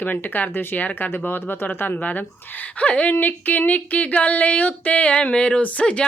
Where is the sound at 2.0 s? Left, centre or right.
Left.